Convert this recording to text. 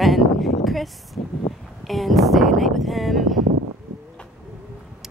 Friend Chris and stay a night with him.